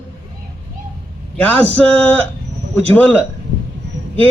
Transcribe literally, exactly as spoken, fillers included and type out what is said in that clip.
Gas Ujjwal.